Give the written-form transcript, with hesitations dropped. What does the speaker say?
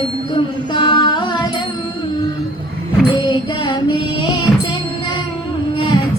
കാലം വേഗമേ ചെന്നങ്ങ.